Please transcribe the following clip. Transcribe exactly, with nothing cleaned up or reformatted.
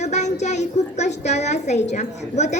विनोबांची आई खूप कष्टाळू असायच्या व त्या.